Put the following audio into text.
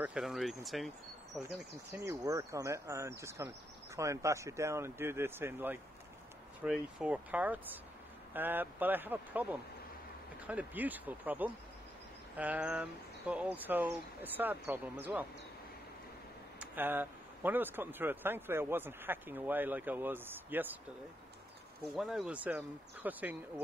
I don't really can see me. I was going to continue work on it and just kind of try and bash it down and do this in like 3-4 parts. But I have a problem, a kind of beautiful problem, but also a sad problem as well. When I was cutting through it, thankfully I wasn't hacking away like I was yesterday. But when I was cutting away